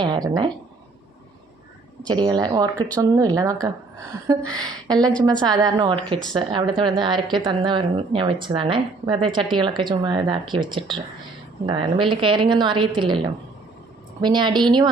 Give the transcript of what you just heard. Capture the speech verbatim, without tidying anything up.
ആയിരുന്നേ. ചെടികൾ ഓർക്കിഡ്സ് ഒന്നുമില്ല, നോക്കാം, എല്ലാം ചുമ്മാ സാധാരണ ഓർക്കിഡ്സ്. അവിടുത്തെ ഇവിടുന്ന് ആരൊക്കെയോ തന്ന ഞാൻ വെച്ചതാണേ. വെറുതെ ചട്ടികളൊക്കെ ചുമ്മാ ഇതാക്കി വെച്ചിട്ട് ഉണ്ടായിരുന്നു. വലിയ കെയറിങ് ഒന്നും അറിയത്തില്ലല്ലോ. പിന്നെ അഡീനിയം.